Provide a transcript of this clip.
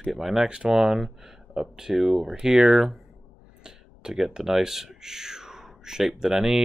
Get my next one up to over here to get the nice shape that I need.